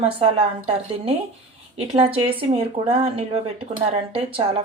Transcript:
మసాలా అంటారు దీన్ని. ఇట్లా చేసి మీరు కూడా నిల్వ పెట్టుకున్నారంటే చాలా.